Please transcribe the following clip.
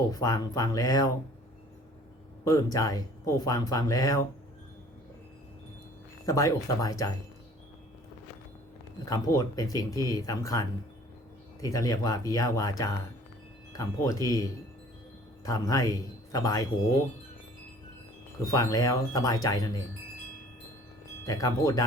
ฟังฟังแล้ว ปลื้มใจผู้ฟังฟังแล้ว สบายอกสบายใจ คำพูดเป็นสิ่งที่สำคัญ ที่จะเรียกว่าปิยวาจา คำพูดที่ ทำให้สบายหู คือฟังแล้วสบายใจนั่นเอง แต่คำพูดใด